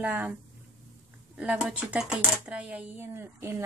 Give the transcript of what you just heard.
la brochita que ya trae ahí en